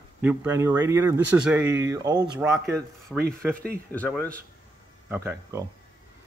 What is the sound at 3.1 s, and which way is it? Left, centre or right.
Speech, centre.